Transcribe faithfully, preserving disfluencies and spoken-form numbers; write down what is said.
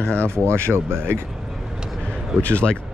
Half washout bag, which is like